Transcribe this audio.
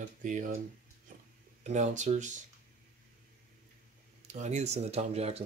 Got the announcers. I need to send the Tom Jackson.